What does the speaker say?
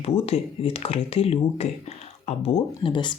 Бути відкриті люки або небезпечні.